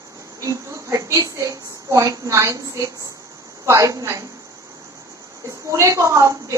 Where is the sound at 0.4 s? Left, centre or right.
Right.